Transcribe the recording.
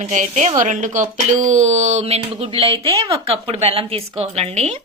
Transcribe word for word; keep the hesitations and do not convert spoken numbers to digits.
అయితే ఓ రెండు కప్పులు మినపగుడ్లు అయితే ఒక కప్పుడు బెల్లం తీసుకోవాలండి.